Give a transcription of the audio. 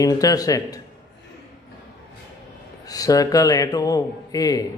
Intersect circle at O A.